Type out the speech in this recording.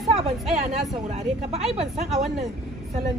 Sa ban tsaya na saurare ka ba, ai ban san a wannan salon.